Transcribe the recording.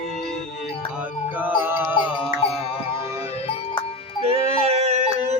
ধাক্কায়।